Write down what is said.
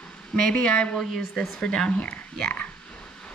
Maybe I will use this for down here. Yeah.